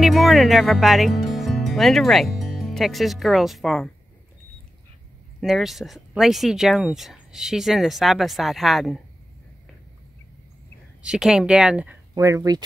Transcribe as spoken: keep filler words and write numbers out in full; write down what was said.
Good morning, everybody. Linda Ray, Texas Girls Farm. And there's Lacey Jones. She's in the side-by-side hiding. She came down when we